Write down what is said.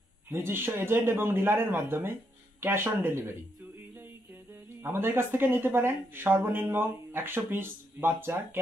নিজস্ব এজেন্ট এবং ডিলারের মাধ্যমে cash on delivery. আমাদের কাছ থেকে নিতে পারেন সর্বনিম্ন 100 পিস বাচ্চা।